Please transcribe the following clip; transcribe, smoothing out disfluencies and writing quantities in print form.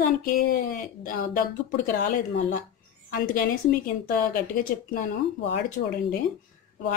దానికి దగ్గు ఇప్పటికి రాలేదు మళ్ళా. అందుకనేసి మీకు ఇంత గట్టిగా చెప్తున్నాను, వాడి చూడండి.